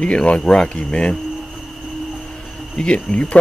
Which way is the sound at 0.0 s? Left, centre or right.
Left.